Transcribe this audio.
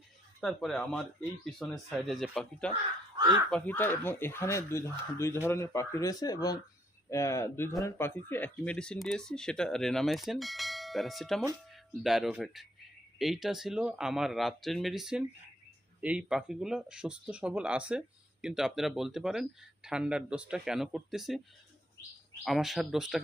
তারপরে আমার এই পিছনের সাইডে যে পাখিটা, এই পাখিটা এবং এখানে দুই ধরনের পাখি রয়েছে এবং দুই ধরনের পাখিকে একই মেডিসিন দিয়েছি, সেটা রেনামাইসিন, প্যারাসিটামল, ডায়রোভেট। এইটা ছিল আমার রাত্রের মেডিসিন। এই পাখিগুলো সুস্থ সবল আছে, কিন্তু আপনারা বলতে পারেন ঠান্ডার ডোজটা কেন করতেছি, আমাশার ডোজটা।